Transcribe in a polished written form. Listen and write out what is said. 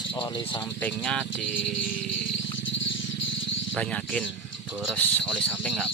Oli sampingnya dibanyakin, boros oli samping nggak.